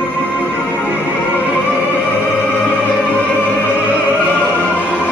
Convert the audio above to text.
(no speech)